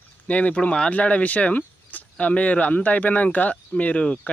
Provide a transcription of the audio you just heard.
నేను ఇప్పుడు మాట్లాడే విషయం మీరు అంతా అయిపోయినాక మీరు.